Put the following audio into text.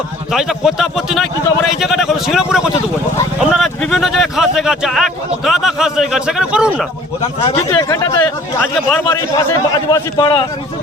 কাজটা করতে আপত্তি নাই, কিন্তু আমরা এই জায়গাটা করবো, সিংড়াপুরে করতে দেবো না। আপনারা বিভিন্ন জায়গায় খাস জায়গা আছে, এক গাদা খাস জায়গা আছে, সেখানে করুন না। কিন্তু এখানটাতে আজকে বারবার এই পাশে আদিবাসী পাড়া।